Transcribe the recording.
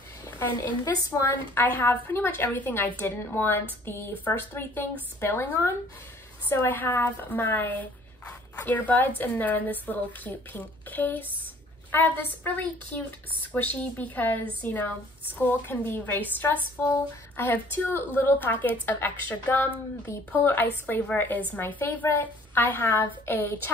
And in this one, I have pretty much everything I didn't want the first three things spilling on. So I have my earbuds, and they're in this little cute pink case. I have this really cute squishy because, you know, school can be very stressful. I have two little packets of extra gum. The Polar Ice flavor is my favorite. I have a